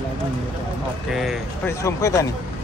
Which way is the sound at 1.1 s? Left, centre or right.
Centre.